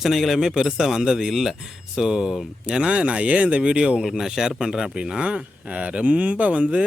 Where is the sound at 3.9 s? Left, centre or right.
Centre.